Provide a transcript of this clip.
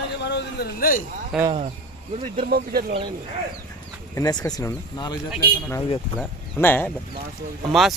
ఎన్ని వేసుకొచ్చినా? నాలుగు జతల ఉన్నాయా? మాస్.